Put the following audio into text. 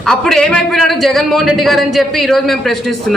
అప్పుడు ఏమైపోయినాడు జగన్మోహన్ రెడ్డి గారు అని చెప్పి ఈ రోజు మేము ప్రశ్నిస్తున్నాం.